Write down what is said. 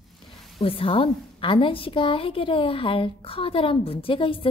우선 아난시가 해결해야 할 커다란 문제가 있었.